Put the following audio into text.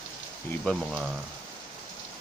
Yung iba mga